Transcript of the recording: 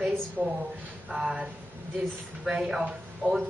Place for this way of old.